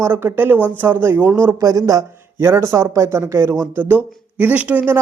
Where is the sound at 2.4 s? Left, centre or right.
Right.